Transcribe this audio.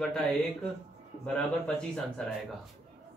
1 बराबर 25 आंसर आएगा।